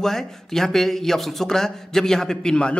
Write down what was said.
हुआ है तो यहाँ पे ये ऑप्शन शो कर रहा है। जब यहाँ पे पिन मालूम।